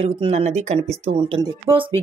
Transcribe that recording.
జరుగుతుందన్నది కనిపిస్తూ ఉంటుంది. Big boss.